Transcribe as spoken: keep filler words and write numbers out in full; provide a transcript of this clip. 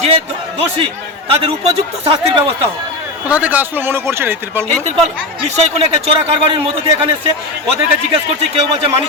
যে দো- দোষী তাদের উপযুক্ত শাস্তির ব্যবস্থা হোক। কোথা থেকে আসলো মনে করছেন এই তিরপালগুলো? এই তিরপাল নিশ্চয়ই কোনো একটা চোরা কারবারির মধ্যে দিয়ে এখানে এসছে। ওদেরকে জিজ্ঞেস করছি, কেউ বলছে মানি।